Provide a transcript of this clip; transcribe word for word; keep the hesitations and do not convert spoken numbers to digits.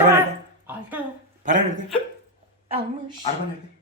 Araba nerede? Aldı. Para nerede? Almış. Araba nerede?